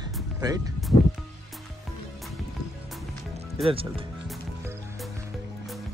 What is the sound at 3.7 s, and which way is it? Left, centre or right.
Speech, centre.